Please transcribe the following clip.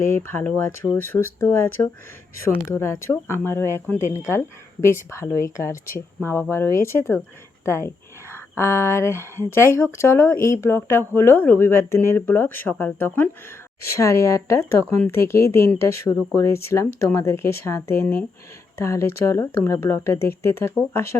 ভালো আছো, সুস্থ আছো, সুন্দর আছো। আমারও এখন দিনকাল বেশ ভালোই কাটছে, মা বাবা রয়েছে তো তাই। আর যাই হোক, চলো এই ব্লগটা হলো রবিবার দিনের ব্লগ। সকাল তখন 8:30, তখন থেকেই দিনটা শুরু করেছিলাম তোমাদেরকে সাথে নিয়ে। তাহলে চলো তোমরা ব্লগটা দেখতে থাকো। আশা